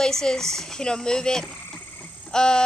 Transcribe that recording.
Places, you know, move it.